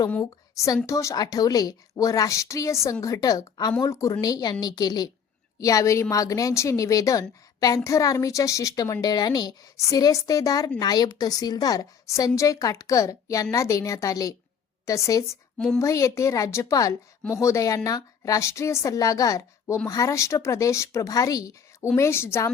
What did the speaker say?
प्रमुख संतोष आठवले व राष्ट्रीय संघटक अमोल कुरणे यांनी केले. यावेळी मागण्यांचे निवेदन पॅन्थर आर्मीच्या शिष्टमंडळाने सिरेस्तेदार नायब तहसीलदार संजय काटकर यांना देण्यात आले. तसेच मुंबई येथे राज्यपाल महोदयांना राष्ट्रीय सल्लागार व महाराष्ट्र प्रदेश प्रभारी उमेश जाम.